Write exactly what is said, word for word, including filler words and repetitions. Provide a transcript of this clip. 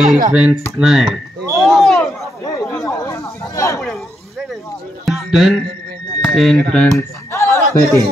Friends nine. Ten, N Friends thirteen.